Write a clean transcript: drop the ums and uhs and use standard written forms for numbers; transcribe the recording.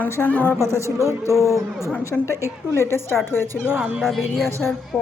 Function হওয়ার কথা ছিল, তো ফাংশনটা একটু লেটে স্টার্ট হয়েছিল। আমরা বেরিয়ে আসার।